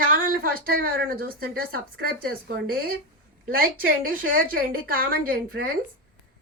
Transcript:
ఛానల్ని first time ఎవరైనా చూస్తుంటే సబ్స్క్రైబ్ చేసుకోండి, లైక్ చేయండి, షేర్ చేయండి, కామెంట్ చేయండి ఫ్రెండ్స్.